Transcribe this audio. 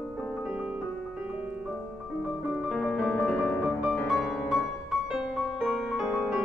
(no speech)